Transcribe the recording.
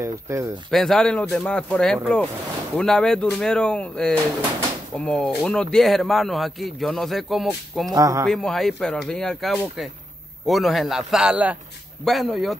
Usted. Pensar en los demás. Por ejemplo, una vez durmieron como unos 10 hermanos aquí. Yo no sé cómo cupimos ahí, pero al fin y al cabo que unos en la sala. Bueno, yo.